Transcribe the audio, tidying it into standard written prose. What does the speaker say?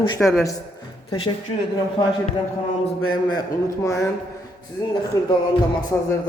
Müştərilər, təşəkkür edirəm, xahiş edirəm kanalımızı bəyənməyi unutmayın. Sizin də Xırdalanda, Masazırda.